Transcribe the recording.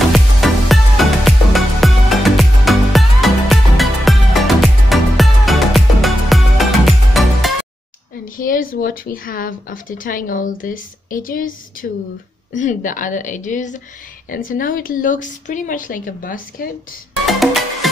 And here's what we have after tying all these edges to the other edges. And so now it looks pretty much like a basket.